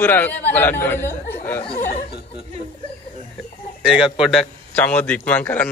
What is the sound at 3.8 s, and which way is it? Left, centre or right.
A man's voice, centre.